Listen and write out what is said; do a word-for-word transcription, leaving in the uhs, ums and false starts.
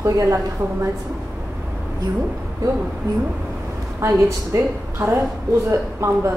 Qo'yganlarga xafa bo'lmaysizmi? Yo'q. Yo'qmi? Yo'q. Manga aytishdida, qara, o'zi mana bu.